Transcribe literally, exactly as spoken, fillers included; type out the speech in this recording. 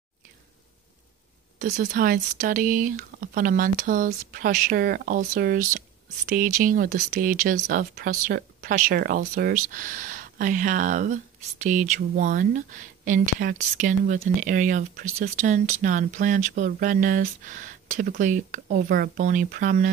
This is how I study fundamentals, pressure ulcers, staging, or the stages of pressure, pressure ulcers. I have stage one, intact skin with an area of persistent, non-blanchable redness, typically over a bony prominence.